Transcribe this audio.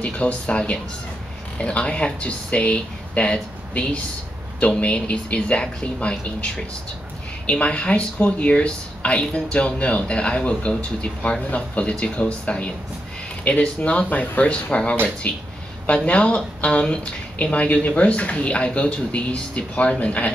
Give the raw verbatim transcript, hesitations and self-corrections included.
Political science, and I have to say that this domain is exactly my interest. In my high school years, I even don't know that I will go to Department of Political Science. It is not my first priority. But now, um, in my university, I go to this department. I